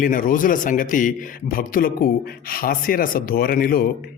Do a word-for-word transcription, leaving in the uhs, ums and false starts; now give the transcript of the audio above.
రోజుల సంగతి భక్తులకు హాస్యరస ధోరణిలో.